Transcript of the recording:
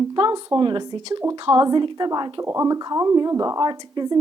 Sonrası için o tazelikte belki o anı kalmıyor da artık bizim